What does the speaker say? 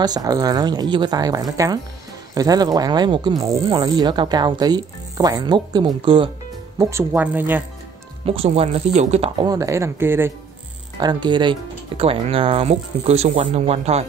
Sợ là nó nhảy vô cái tay các bạn nó cắn. Vì thế là các bạn lấy một cái muỗng hoặc là cái gì đó cao cao một tí, các bạn múc cái mùn cưa, múc xung quanh thôi nha, múc xung quanh là thí dụ cái tổ nó để đằng kia đi, ở đằng kia đi, thì các bạn múc mùn cưa xung quanh thôi.